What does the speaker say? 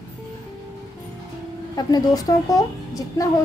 अपने दोस्तों को जितना हो।